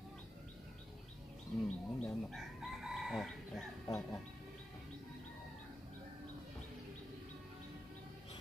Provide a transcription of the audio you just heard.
Li ntawd mas.